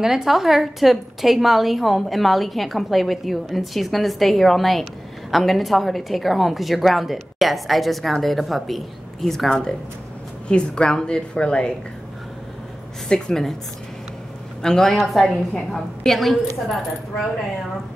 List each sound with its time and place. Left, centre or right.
0.0 s a woman's voice: centre
10.5 s a woman's voice: centre
13.1 s a woman's voice: centre
14.6 s speech: centre
14.9 s a woman's voice: centre